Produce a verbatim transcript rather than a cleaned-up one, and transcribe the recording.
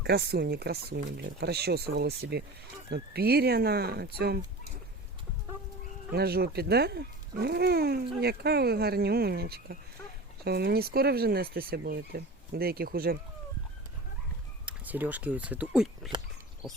Красуні, красуні, блін. Порозчосувала собі, ну, пір'я на цьому. На жопі, да? М, яка ви гарнюнечка. Що, ви мені скоро вже нестися будете? Деяких уже сережки у цвету. Ой, блін.